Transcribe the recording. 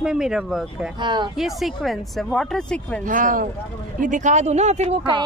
में mirror work है। हाँ। ये सीक्वेंस है, वाटर सीक्वेंस है। हाँ, ये दिखा दो ना फिर वो।